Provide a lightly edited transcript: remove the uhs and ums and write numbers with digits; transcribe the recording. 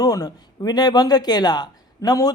विनयभंग केला. नमूद.